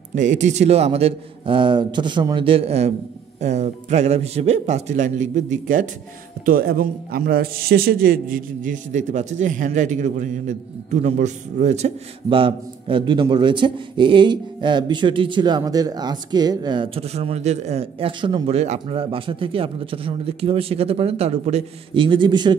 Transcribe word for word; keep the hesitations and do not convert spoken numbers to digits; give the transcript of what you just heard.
এটি ছিল আমাদের ছোটো সোনামণিদের প্যারাগ্রাফ হিসেবে পাঁচটি লাইন লিখবে দি ক্যাট। তো এবং আমরা শেষে যে জিনিসটি দেখতে পাচ্ছি যে হ্যান্ড রাইটিংয়ের উপরে এখানে টু নম্বর রয়েছে বা দুই নম্বর রয়েছে। এই বিষয়টি ছিল আমাদের আজকে ছোটো সোনামণিদের একশো নম্বরের। আপনারা বাসা থেকে আপনাদের ছোটো সোনামণিদের কীভাবে শেখাতে পারেন তার উপরে ইংরেজি বিষয়ে।